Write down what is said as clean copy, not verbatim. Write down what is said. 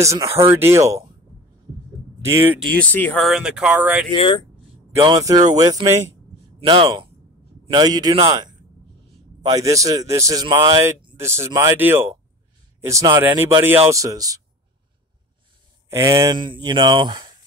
Isn't her deal. Do you see her in the car right here going through it with me? No. No, you do not. Like, this is my deal. It's not anybody else's. And, you know,